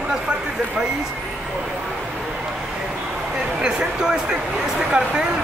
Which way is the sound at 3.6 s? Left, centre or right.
Centre.